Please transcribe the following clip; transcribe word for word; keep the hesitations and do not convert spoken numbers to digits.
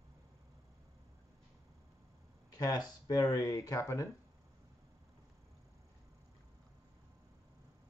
Kasperi Kapanen.